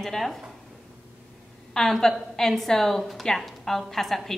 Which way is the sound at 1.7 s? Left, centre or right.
Centre.